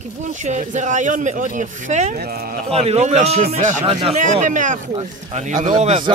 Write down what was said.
כיוון שזה רעיון מאוד יפה. אני לא אומר שזה הנכון. ב-100%. אני לא אומר.